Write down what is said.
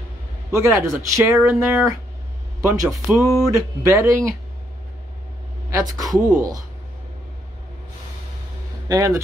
Look at that, there's a chair in there, bunch of food, bedding. That's cool. And the